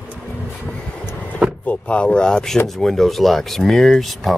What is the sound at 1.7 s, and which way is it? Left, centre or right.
Speech, left.